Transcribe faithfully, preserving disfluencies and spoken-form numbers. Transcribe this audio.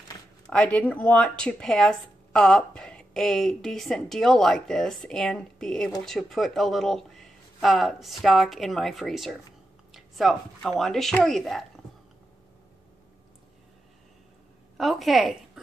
I didn't want to pass up a decent deal like this and be able to put a little uh, stock in my freezer. So I wanted to show you that. Okay.